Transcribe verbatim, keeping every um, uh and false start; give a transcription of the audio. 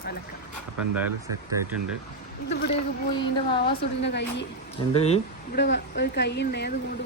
അപ്പൊ എന്തായാലും സെറ്റ് ആയിട്ടുണ്ട്. ഇതിവിടെയൊക്കെ പോയി എന്റെ വാവാസുടിന്റെ കൈ. എന്ത്? ഇവിടെ വ- ഒരു കൈ ഉണ്ട്, അത് കൊണ്ട്.